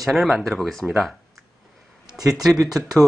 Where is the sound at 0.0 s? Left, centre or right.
Centre.